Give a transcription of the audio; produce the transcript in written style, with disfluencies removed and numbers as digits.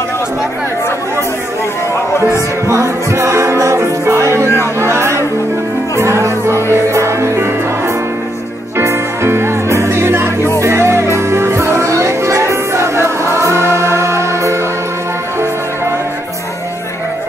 Once upon a time there was light in my life. Now there's only love in the dark. Nothing I can say, total eclipse of the heart.